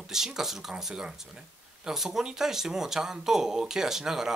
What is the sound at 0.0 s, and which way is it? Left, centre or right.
Speech, centre.